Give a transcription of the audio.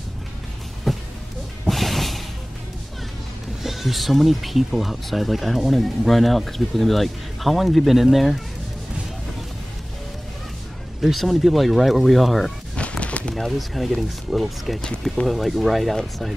There's so many people outside. I don't want to run out because people are going to be like, how long have you been in there? There's so many people right where we are. Okay, now this is kind of getting a little sketchy. People are right outside.